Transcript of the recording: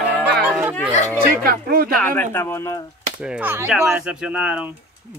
Ay, Dios. Chica Plus, No, esta voz no. Sí. Ya me decepcionaron.